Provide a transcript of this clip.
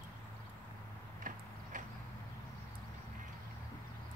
(no speech)